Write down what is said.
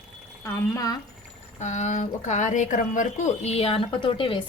ఆ అమ్మ ఒక 6 ఎకరం వరకు ఈ ఆనపతోటే వేశారు.